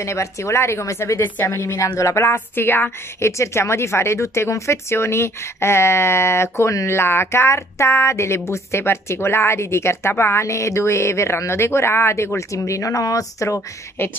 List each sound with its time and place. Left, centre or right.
0.0 s speech: left
2.3 s speech: left
3.3 s speech: left